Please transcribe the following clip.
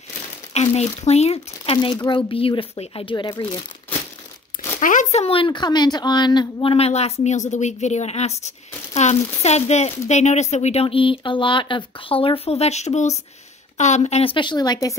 And they plant and they grow beautifully. I do it every year. I had someone comment on one of my last Meals of the Week video and asked, said that they noticed that we don't eat a lot of colorful vegetables. And especially like they said,